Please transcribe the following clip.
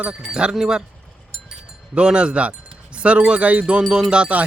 धर निवार. दोनच दात. सर्व गाई दोन दोन दात आहे.